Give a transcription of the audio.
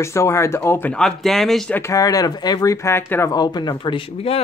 They're so hard to open. I've damaged a card out of every pack that I've opened, I'm pretty sure. We got